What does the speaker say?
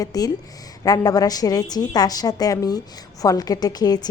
তিল রান্নাবাড়া সেরেছি, তার সাথে আমি ফল কেটে খেয়েছি।